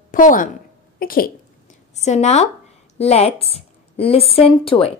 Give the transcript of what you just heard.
poem. Okay, so now let's listen to it.